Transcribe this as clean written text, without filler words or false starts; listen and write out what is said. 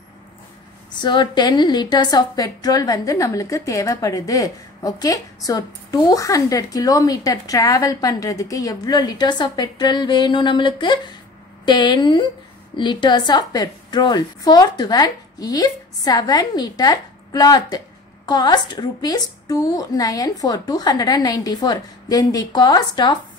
So 10 litres of petrol வந்து நம்மளுக்கு தேவைப்படுது. Okay, so 200 kilometre travel பண்ணுறதுக்கு எவ்வளோ litres of petrol வேணும் நம்மளுக்கு? 10 litres of petrol. Fourth one, if 7 metre cloth cost rupees 294, 294, then the cost of